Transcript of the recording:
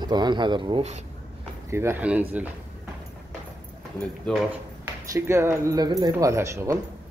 طبعا هذا ال roof كذا حننزل للدور. شقة الفيلا يبغى لها شغل.